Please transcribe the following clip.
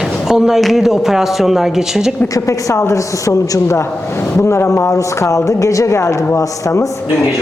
Onunla ilgili de operasyonlar geçirecek. Bir köpek saldırısı sonucunda bunlara maruz kaldı. Gece geldi bu hastamız. Dün gece.